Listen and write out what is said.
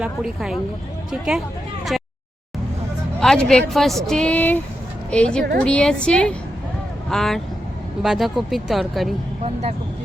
पूरी खाएंगे, ठीक है। আজ ব্রেকফাস্টে এই যে পুরি আছে আর বাঁধাকপির তরকারি।